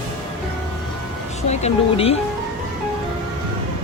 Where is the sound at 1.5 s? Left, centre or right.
Centre.